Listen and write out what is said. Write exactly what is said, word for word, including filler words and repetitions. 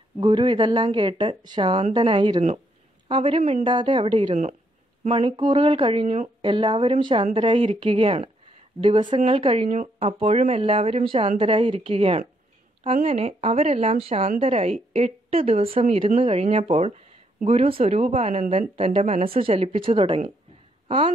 ഗുരു ഇതെല്ലാം കേട്ട് ശാന്തനായിരുന്നു. അവരും മിണ്ടാതെ അവിടെ ഇരുന്നു. മണിക്കൂറുകൾ കഴിഞ്ഞു, എല്ലാവരും ശാന്തരായി ഇരിക്കുകയാണ്. ദിവസങ്ങൾ കഴിഞ്ഞു, അപ്പോഴും എല്ലാവരും ശാന്തരായി ഇരിക്കുകയാണ്. അങ്ങനെ അവരെല്ലാം ശാന്തരായി എട്ട് ദിവസം ഇരുന്നു കഴിഞ്ഞപ്പോൾ ഗുരു സ്വരൂപാനന്ദൻ തന്റെ മനസ്സ് ചലിപ്പിച്ചു തുടങ്ങി. ആ.